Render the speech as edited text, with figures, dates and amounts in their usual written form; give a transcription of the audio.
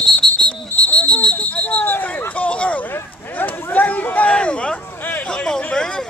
Call early. That's the same thing. Come on, man.